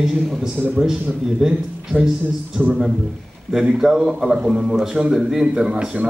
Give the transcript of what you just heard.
Of the celebration of the event Traces to Remember. Dedicado a la conmemoración del Día Internacional.